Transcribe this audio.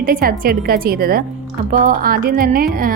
ചതച്ചെടുക്കുക ചെയ്തത്. അപ്പോൾ ആദ്യം തന്നെ